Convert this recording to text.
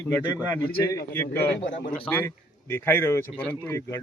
ગડરના નીચે એક મૃતદેહ દેખાઈ રહ્યો છે, પરંતુ એ.